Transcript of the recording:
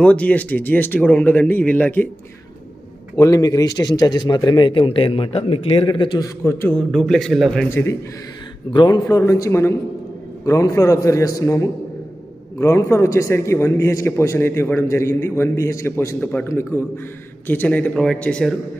No GST కూడా ఉండదండి ఈ విల్లాకి. ఓన్లీ మీకు రిజిస్ట్రేషన్ ఛార్జెస్ మాత్రమే అయితే ఉంటాయన్నమాట. మీకు క్లియర్ కట్గా చూసుకోవచ్చు. Duplex villa friends ఇది. గ్రౌండ్ ఫ్లోర్ నుంచి మనం ground floor observe చేస్తున్నాము. గ్రౌండ్ ఫ్లోర్ వచ్చేసరికి 1 BHK portion అయితే ఇవ్వడం జరిగింది. 1 BHK పోర్షన్తో పాటు మీకు కిచెన్ అయితే ప్రొవైడ్ చేశారు.